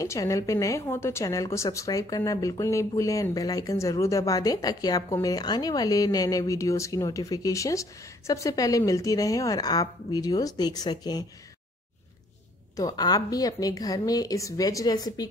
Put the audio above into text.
Channel पे नए हो तो चैनल को सब्सक्राइब करना बिल्कुल नहीं भूलें and bell icon ज़रूर दबा दें ताकि आपको मेरे आने वाले नए नए वीडियोस की नोटिफिकेशंस सबसे पहले मिलती रहें और आप वीडियोस देख सकें। तो आप भी अपने घर में इस वेज रेसिपी